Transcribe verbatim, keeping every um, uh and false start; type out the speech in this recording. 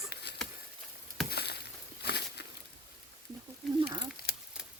Hindi ko na.